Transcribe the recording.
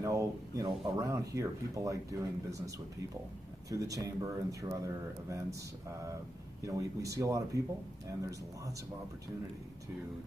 Know, around here, people like doing business with people. Through the chamber and through other events, we see a lot of people, and there's lots of opportunity to